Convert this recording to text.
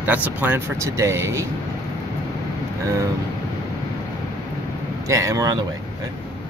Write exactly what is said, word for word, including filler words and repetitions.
That's the plan for today. Um, yeah, and we're on the way. Right?